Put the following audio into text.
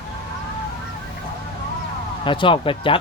ถ้าชอบก็จัด